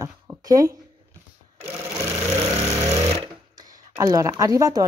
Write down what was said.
Ok? Allora, arrivato